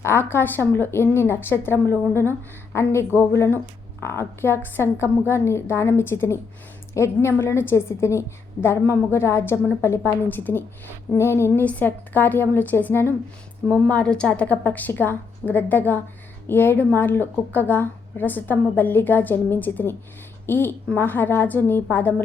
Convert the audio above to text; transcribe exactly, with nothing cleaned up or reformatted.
ఆకాశములో ఎన్ని నక్షత్రములు ఉండునో అన్ని గోవులను ఆఖ్యాశంకముగా దానమిచ్చితిని. యజ్ఞములను చేసితిని. ధర్మముగా రాజ్యమును పరిపాలించితిని. నేనిన్ని సత్కార్యములు చేసినను ముమ్మారు చాతక పక్షిగా, గ్రద్దగా, ఏడు మార్లు కుక్కగా, ప్రస్తుతము బల్లిగా జన్మించితిని. ఈ మహారాజు నీ పాదముల.